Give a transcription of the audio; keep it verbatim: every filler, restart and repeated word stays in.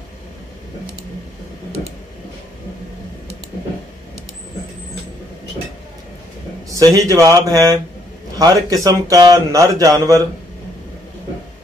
सही जवाब है हर किस्म का नर जानवर।